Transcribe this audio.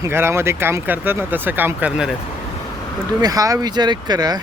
घरामध्ये काम करतात ना, तसं काम करणार आहेत. पण तुम्ही हा विचार एक करा.